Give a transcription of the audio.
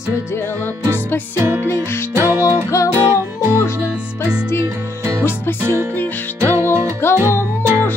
Все дело, пусть спасет лишь того, кого можно спасти, пусть спасет лишь того, кого можно.